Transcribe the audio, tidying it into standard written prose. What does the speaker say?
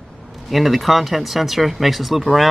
Into the content sensor, makes us loop around.